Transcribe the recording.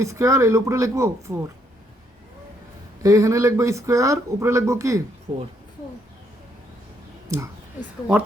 Square, এর উপরে লিখবো ফোর। এইখানে লিখবো স্কোয়ার, উপরে লিখবো কি? ফোর। না।